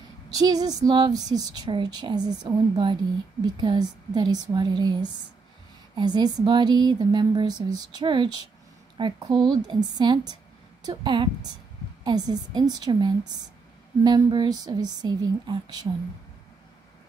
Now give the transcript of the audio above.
Jesus loves his church as his own body because that is what it is. As his body, the members of his church are called and sent to act as his instruments, members of his saving action.